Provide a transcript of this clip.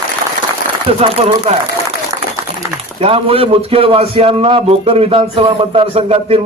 स्थापन होत आहे. त्यामुळे मुदखेड वासियांना, भोकर विधानसभा मतदारसंघातील.